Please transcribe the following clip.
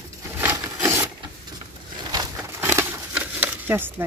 Just like.